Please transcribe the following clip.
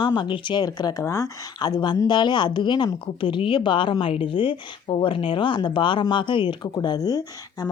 மகிழ்ச்சியாக இருக்கிறக்கு தான். அது வந்தாலே அதுவே நமக்கு பெரிய பாரமாயிடுது. ஒவ்வொரு நேரம் அந்த பாரமாக இருக்கக்கூடாது. நம்ம.